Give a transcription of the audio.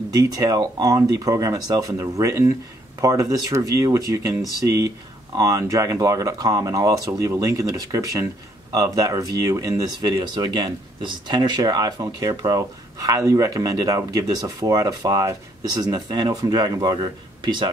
Detail on the program itself in the written part of this review, which you can see on dragonblogger.com, and I'll also leave a link in the description of that review in this video. So again, this is Tenorshare iPhone Care Pro, highly recommended. I would give this a 4 out of 5. This is Nathaniel from Dragon Blogger. Peace out.